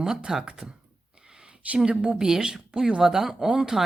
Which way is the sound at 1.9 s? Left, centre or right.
Right.